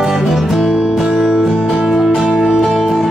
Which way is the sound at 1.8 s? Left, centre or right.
Centre.